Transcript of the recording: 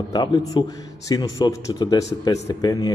Tablicu, sinus od 45 stepeni je